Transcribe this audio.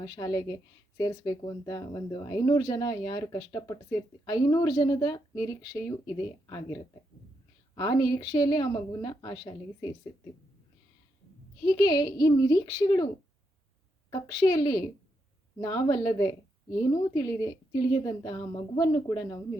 ಶಾಲೆಗೆ ಸೇರಿಸ್ಬೇಕು ಅಂತ ಒಂದು 500 ಜನ ಯಾರು ಕಷ್ಟಪಟ್ಟು 500 ಜನದ ನಿರೀಕ್ಷೆಯೂ ಇದೇ ಆಗಿರುತ್ತೆ. ಆ ನಿರೀಕ್ಷೆಯಲ್ಲೇ ಆ ಮಗುವನ್ನ ಆ ಶಾಲೆಗೆ ಸೇರಿಸಿರ್ತೀವಿ. ಹೀಗೆ ಈ ನಿರೀಕ್ಷೆಗಳು ಕಕ್ಷೆಯಲ್ಲಿ ನಾವಲ್ಲದೆ ಏನೂ ತಿಳಿಯದಂತಹ ಮಗುವನ್ನು ಕೂಡ ನಾವು.